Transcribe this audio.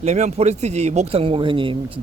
래미안 포레스티지 목탁 보면 형님.